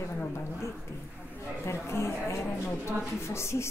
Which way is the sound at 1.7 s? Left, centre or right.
Left.